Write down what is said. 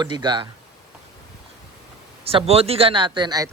Bodega. Sa bodega natin ay